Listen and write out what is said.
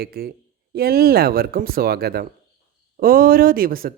എല്ലാവർക്കും സ്വാഗതം. ഓരോ ദിവസത്തെ.